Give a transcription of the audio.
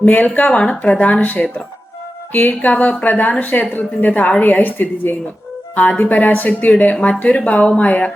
മേൽക്കാവാണ് പ്രധാന ക്ഷേത്രം. കീഴ്ക്കാവ് പ്രധാന ക്ഷേത്രത്തിന്റെ താഴെയായി സ്ഥിതി ചെയ്യുന്നു. ആദിപരാശക്തിയുടെ മറ്റൊരു ഭാവമായ